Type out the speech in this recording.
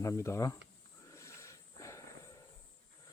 합니다.